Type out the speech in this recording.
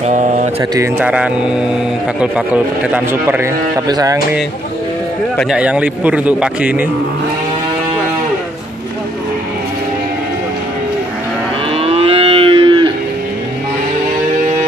Jadi incaran bakul-bakul pedetan super ya. Tapi sayang nih banyak yang libur untuk pagi ini.